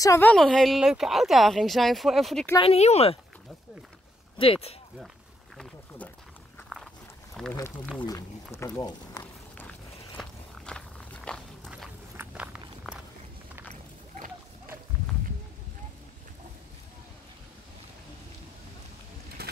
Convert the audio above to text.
Het zou wel een hele leuke uitdaging zijn voor die kleine jongen. Dat zeker. Dit. Ja, dat is ook wel leuk. Wel heel vermoeiend, niet zo lopen.